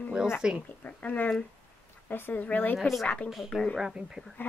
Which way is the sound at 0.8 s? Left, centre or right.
Left.